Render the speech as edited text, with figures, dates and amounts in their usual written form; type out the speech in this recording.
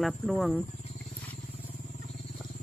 ลับร่วง